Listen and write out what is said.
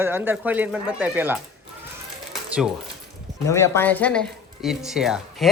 અંદર ખોલીને મને બતાય પેલા. જુઓ, નવ્યા પાસે છે ને એ જ છે આ.